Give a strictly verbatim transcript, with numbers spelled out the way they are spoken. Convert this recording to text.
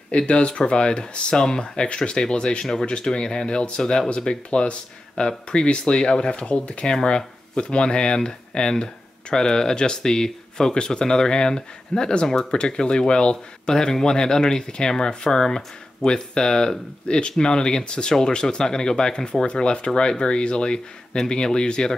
It does provide some extra stabilization over just doing it handheld, so that was a big plus. Uh, previously, I would have to hold the camera with one hand and try to adjust the focus with another hand, and that doesn't work particularly well. But having one hand underneath the camera firm with uh, it mounted against the shoulder so it's not gonna go back and forth or left or right very easily, then being able to use the other